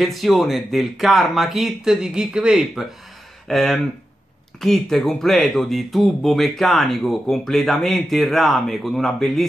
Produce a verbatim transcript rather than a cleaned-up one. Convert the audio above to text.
Recensione del Karma Kit di Geekvape. Eh, kit completo di tubo meccanico completamente in rame con una bellissima